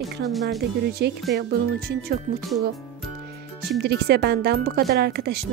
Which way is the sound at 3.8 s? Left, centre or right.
Right.